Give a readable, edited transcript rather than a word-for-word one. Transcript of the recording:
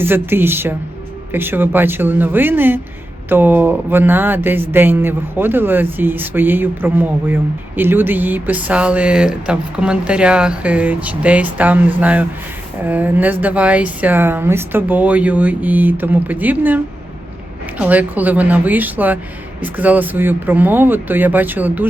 Затища. Якщо ви бачили новини, то вона десь день не виходила зі своєю промовою. І люди їй писали там в коментарях чи десь там, не знаю, не здавайся, ми з тобою і тому подібне. Але коли вона вийшла і сказала свою промову, то я бачила дуже